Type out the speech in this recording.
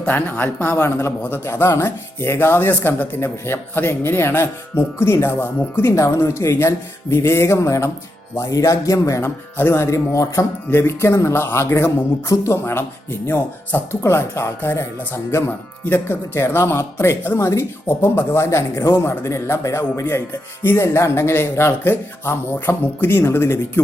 താൻ ആത്മാവാണെന്നുള്ള ബോധത്തെ, അതാണ് ഏകാദശ സ്കന്ധത്തിന്റെ വിഷയം. അതെങ്ങനെയാണ് മുക്തി ഉണ്ടാവുക? മുക്തി ഉണ്ടാവണമെന്ന് വെച്ച് കഴിഞ്ഞാൽ വിവേകം വേണം, വൈരാഗ്യം വേണം, അതുമാതിരി മോക്ഷം ലഭിക്കണം എന്നുള്ള ആഗ്രഹം, മുമുക്ഷുത്വം വേണം, പിന്നെയോ സത്തുക്കളായിട്ടുള്ള ആൾക്കാരായുള്ള സംഘം വേണം. ഇതൊക്കെ ചേർന്നാൽ മാത്രമേ, അതുമാതിരി ഒപ്പം ഭഗവാന്റെ അനുഗ്രഹവും വേണം. ഇതിനെല്ലാം ഉപരിയായിട്ട് ഇതെല്ലാം ഉണ്ടെങ്കിലേ ഒരാൾക്ക് ആ മോക്ഷം, മുക്തി എന്നുള്ളത് ലഭിക്കൂ.